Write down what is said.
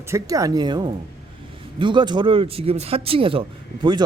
제게 아니에요. 누가 저를 지금 4층에서 보이죠?